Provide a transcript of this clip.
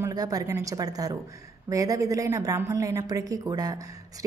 పరిగణించబడతారు. వేద విధులైన బ్రాహ్మణులైనప్పటికీ కూడా శ్రీ.